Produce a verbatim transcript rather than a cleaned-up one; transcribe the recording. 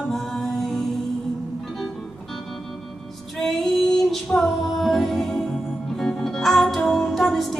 Mind. Strange boy, I don't understand.